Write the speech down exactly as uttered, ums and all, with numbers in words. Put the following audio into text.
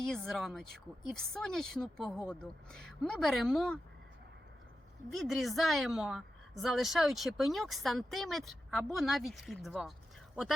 Зраночку і в сонячну погоду ми беремо, відрізаємо, залишаючи пеньок сантиметр або навіть і два.